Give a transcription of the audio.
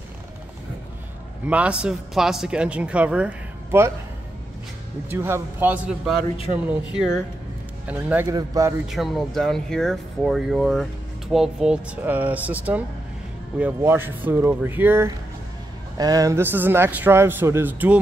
Massive plastic engine cover, but we do have a positive battery terminal here and a negative battery terminal down here for your 12 volt system. We have washer fluid over here, and this is an xDrive, so it is dual